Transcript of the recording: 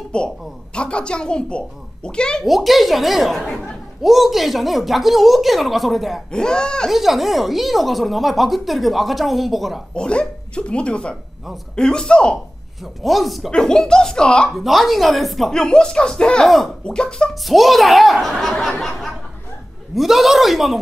舗、タカちゃん本舗、オッケー？オッケーじゃねえよ。オーケーじゃねえよ。逆にオーケーなのかそれで。えじゃねえよ。いいのかそれ。名前パクってるけど、赤ちゃん本舗から。あれ、ちょっと待ってください。なんすか？え、嘘。なんすか？え、本当っすか？いや、何がですか？いや、もしかして、お客さん？そうだよ。無駄だろ今の。